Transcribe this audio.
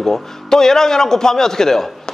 또 얘랑 얘랑 곱하면 어떻게 돼요?